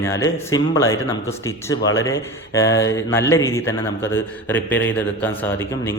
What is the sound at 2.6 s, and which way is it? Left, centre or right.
Speech, left.